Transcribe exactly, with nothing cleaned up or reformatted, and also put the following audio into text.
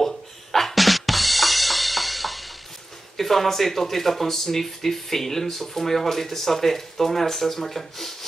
Ifall man sitter och tittar på en snyftig film så får man ju ha lite servetter med sig så man kan.